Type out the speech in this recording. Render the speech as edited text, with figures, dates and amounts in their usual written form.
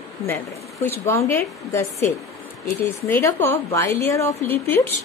membrane which bounded the cell. It is made up of bilayer of lipids.